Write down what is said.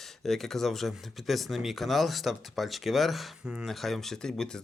Як я казав вже, підписуйтесь на мій канал, ставте пальчики вверх. Хай вам щастить, будьте.